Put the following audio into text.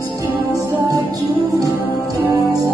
Just like you.